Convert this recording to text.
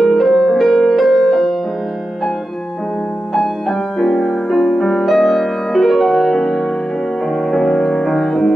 (no speech)